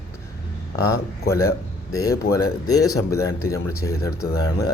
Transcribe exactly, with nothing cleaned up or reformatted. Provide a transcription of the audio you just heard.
ആ കൊല ഇതേപോലെ ഇതേ സംവിധാനത്തിൽ നമ്മൾ ചെയ്തെടുത്തതാണ്.